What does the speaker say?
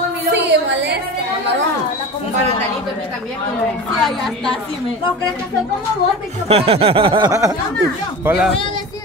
Sí, molesta. Un baratanito aquí también. Sí, allá está, sí me. ¿No crees que soy como vos, bicho? Hola.